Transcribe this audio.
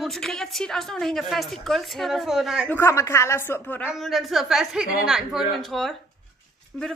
Hun skriger tit, også når hun hænger fast i gulvtæppet. Hun har fået neglen. Nu kommer Carla og sur på dig. Jamen, den sidder fast helt ind i neglen på min trøje. Ved du